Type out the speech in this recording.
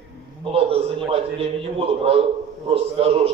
Много занимать времени не буду, просто скажу,